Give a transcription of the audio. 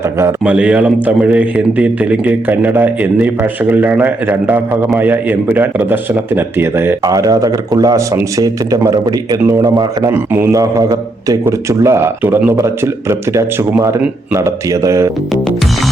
മലയാളം, തമിഴ്, ഹിന്ദി, തെലുങ്ക്, കന്നഡ എന്നീ ഭാഷകളിലാണ് രണ്ടാം ഭാഗമായ എമ്പുരാൻ പ്രദർശനത്തിനെത്തിയത്. ആരാധകർക്കുള്ള സംശയത്തിന്റെ മറുപടി എന്നോണമാകണം മൂന്നാം ഭാഗത്തെക്കുറിച്ചുള്ള തുറന്നുപറച്ചിൽ പൃഥ്വിരാജ് സുകുമാരൻ നടത്തിയത്.